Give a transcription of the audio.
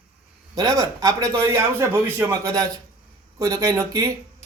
બરાબર? આપણે તો એ આવશે ભવિષ્યમાં કદાચ, કોઈ તો કંઈ નક્કી.